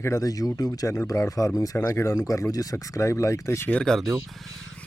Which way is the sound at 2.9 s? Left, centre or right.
Left.